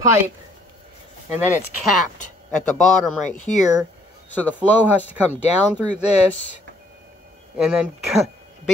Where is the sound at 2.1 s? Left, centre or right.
Left.